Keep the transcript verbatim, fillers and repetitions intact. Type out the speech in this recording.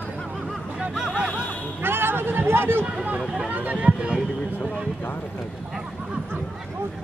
मेरा कैमरा का लाइट भी सब क्या रखा है।